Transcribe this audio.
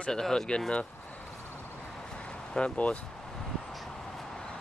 Set the hook good enough. Alright, boys.